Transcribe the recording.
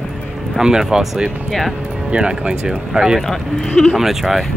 I'm going to fall asleep. Yeah. You're not going to, are you? Probably not. I'm going to try.